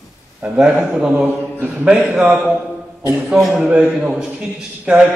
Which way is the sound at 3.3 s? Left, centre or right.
Centre.